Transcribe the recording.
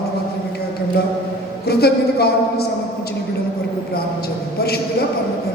మాత్రమే కాకుండా కృతజ్ఞత కానుకలు సమర్పించిన బిడ్డల కొరకు ప్రార్థించాలి. పరిశుద్ధుడా, పరమ.